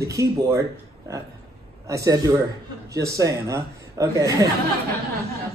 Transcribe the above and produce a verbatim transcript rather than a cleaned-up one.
The keyboard, uh, I said to her, just saying, huh? Okay.